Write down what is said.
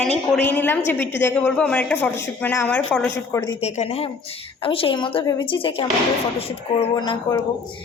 Planning করেই নিলাম যে বিট্টুদাকে বলবো আমার একটা ফটোশ্যুট, মানে আমার ফটোশ্যুট করে দিতে এখানে। হ্যাঁ, আমি সেই মতো ভেবেছি যে কেমন করে ফটোশ্যুট করবো না করবো।